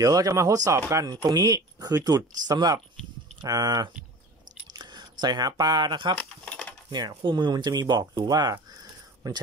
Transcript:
เดี๋ยวเราจะมาทดสอบกันตรงนี้คือจุดสำหรับ ใส่หาปลานะครับ เนี่ยคู่มือมันจะมีบอกอยู่ว่า มันใช้